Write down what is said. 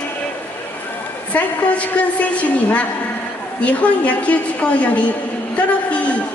最高殊勲選手には日本野球機構よりトロフィー。